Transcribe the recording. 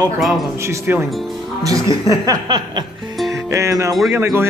No problem. She's stealing. Just kidding. And we're gonna go ahead.